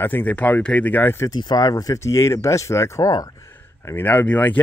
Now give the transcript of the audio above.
I think they probably paid the guy 55 or 58 at best for that car. I mean, that would be my guess.